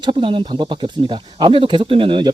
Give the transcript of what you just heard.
처분하는 방법밖에 없습니다. 아무래도 계속 두면은 옆